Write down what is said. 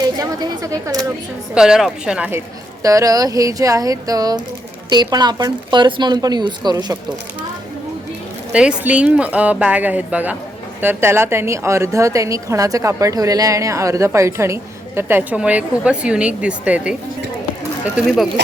याच्यामध्ये हे सगळे colour options आहेत. कलर ऑप्शन आहेत. तर हे जे आहेत ते पण आपण पर्स म्हणून पण यूज करू शकतो. तर हे स्लिंग बॅग आहेत बघा. तर त्याला त्यांनी अर्ध त्यांनी खणाचं कापड ठेवलेलं आहे आणि अर्ध पैठणी, तर त्याच्यामुळे खूपच युनिक दिसतंय ते. तर तुम्ही बघू.